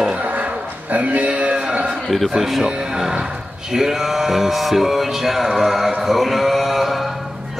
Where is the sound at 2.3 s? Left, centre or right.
Centre.